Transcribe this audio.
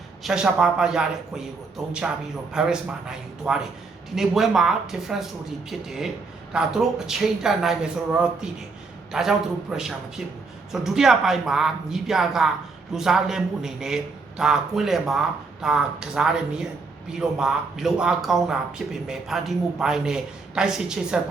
ရှားရှားပါးပါးရတဲ့အခွင့်အရေးကိုအသုံးချပြီးတော့ Paris မှာနိုင်ယူသွားတယ်ဒီနေ့ပွဲမှာ different story ဖြစ်တယ်ဒါသူတို့အချိန်တန်နိုင်မယ်ဆိုတော့သိတယ်ဒါကြောင့်သူတို့ pressure မဖြစ်ဘူး။ဆိုတော့ဒုတိယပိုင်းမှာနည်းပြကလူစားလဲမှုအနေနဲ့ဒါကွင်းလယ်မှာဒါကစားတဲ့နည်းပြီးတော့မှလုပ်အားကောင်းတာဖြစ်ပေမဲ့ဖန်တီးမှုပိုင်းနဲ့တိုက်စစ်ချိတ်ဆက်။